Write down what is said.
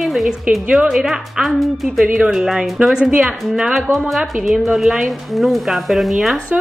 Y es que yo era anti pedir online. No me sentía nada cómoda pidiendo online nunca, pero ni ASOS.